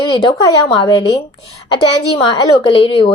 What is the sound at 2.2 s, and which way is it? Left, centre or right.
Speech, centre.